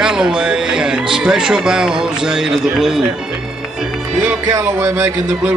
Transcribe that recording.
Callaway and Special Bow Jose to the blue. Bill Callaway making the blue.